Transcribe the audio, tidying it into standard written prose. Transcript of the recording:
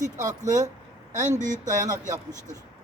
Aklı en büyük dayanak yapmıştır.